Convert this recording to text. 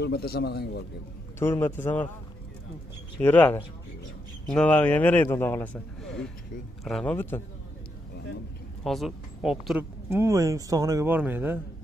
4 marta Samarqandga borib keldim. 4 marta Samarqand yuradi. Bundan buyog'iga ham yaraydi, xudo xohlasa. Yuribdi-ku. Rama butun. Rama butun. Hozir olib turib umuman ustaxonaga bormaydi.